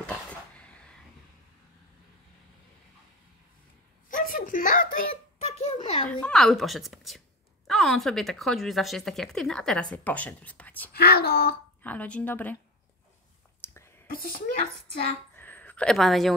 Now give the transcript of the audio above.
Mały to jest taki mały. No, mały poszedł spać. No, on sobie tak chodził i zawsze jest taki aktywny, a teraz sobie poszedł spać. Halo. Halo, dzień dobry. A coś miastce. Chyba będzie.